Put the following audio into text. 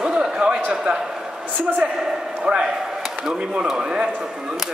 喉が渇いちゃった。すいません。ほら、飲み物をね、ちょっと飲んじゃ。